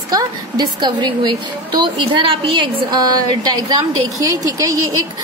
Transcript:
का डिस्कवरी हुई। तो इधर आप ये डायग्राम देखिए, ठीक है, ये एक।